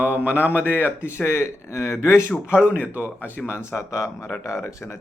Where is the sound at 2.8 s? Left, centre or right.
Right.